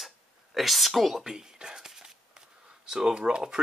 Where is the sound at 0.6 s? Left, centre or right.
Centre.